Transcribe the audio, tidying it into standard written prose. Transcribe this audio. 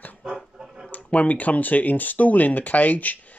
When we come to installing the cage,